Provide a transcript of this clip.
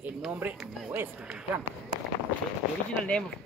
El nombre no es Kukulcán. The original name of